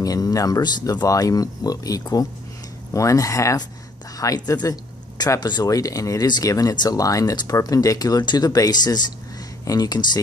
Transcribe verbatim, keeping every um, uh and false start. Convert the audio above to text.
In numbers, the volume will equal one half the height of the trapezoid, and it is given it's a line that's perpendicular to the bases, and you can see.